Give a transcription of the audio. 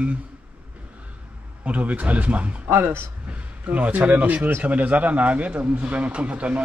Unterwegs alles machen. Alles. Genau, jetzt hat er noch Schwierigkeiten mit der Sattelnarge. Da müssen wir gleich mal gucken, ich habe da